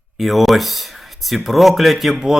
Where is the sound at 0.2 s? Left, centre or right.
Centre.